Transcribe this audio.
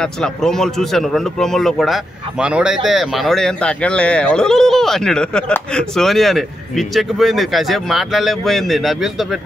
నచ్చలా. ప్రోమోలు చూశాను, 2 ప్రోమోల్లో కూడా మనోడైతే మనోడు ఏం తగ్గలే అన్నాడు సోనియా అని పిచ్చెక్కిపోయింది, కాసేపు మాట్లాడలేకపోయింది. నబీల్తో.